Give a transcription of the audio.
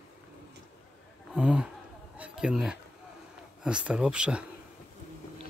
О, офигенная расторопша.